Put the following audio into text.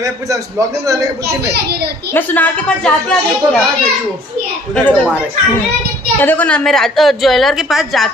मैं पूछा ब्लॉग नहीं बनाने का पूछी मैं। मैं सुनार के पास जाके आ गई पूरा। ये देखो ना, मैं ज्वेलर के पास जाके।